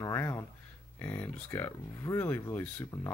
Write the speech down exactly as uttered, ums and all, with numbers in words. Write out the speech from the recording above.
Around and just got really, really super.